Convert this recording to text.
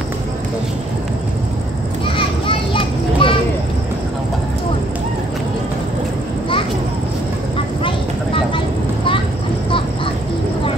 Ya, lihat bulan. Bulan pakai.